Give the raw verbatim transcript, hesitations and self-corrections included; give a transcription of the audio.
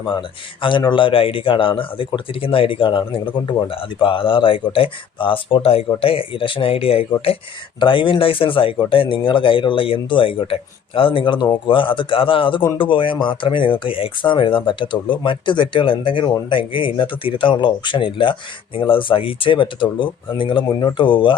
ആണ്. അങ്ങനെയുള്ള ഒരു I D കാർഡാണ്, അതിൽ കൊടുത്തിരിക്കുന്ന I D കാർഡാണ് നിങ്ങൾ കൊണ്ടുപോകേണ്ടത്. അതിപ്പോൾ ആധാർ ആയിക്കോട്ടെ, പാസ്പോർട്ട് ആയിക്കോട്ടെ, election I D ആയിക്കോട്ടെ, ഡ്രൈവിംഗ് ലൈസൻസ് ആയിക്കോട്ടെ, നിങ്ങളുടെ കയ്യിലുള്ള എന്തും ആയിക്കോട്ടെ, അത് നിങ്ങൾ നോക്കുക. അത് അത് അത് കൊണ്ടുപോയാൽ മാത്രമേ നിങ്ങൾക്ക് എക്സാം എഴുതാൻ പറ്റത്തുള്ളൂ. മറ്റ് തെറ്റുകൾ എന്തെങ്കിലും ഉണ്ടെങ്കിൽ ഇതിനകത്ത് തിരുത്താനുള്ള ഓപ്ഷൻ ഇല്ല. നിങ്ങളത് സഹിച്ചേ പറ്റത്തുള്ളൂ. നിങ്ങൾ മുന്നോട്ട് പോവുക.